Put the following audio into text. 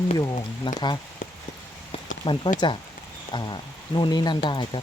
โยงนะคะ มันก็จะ นู่นนี่นั่นได้จะ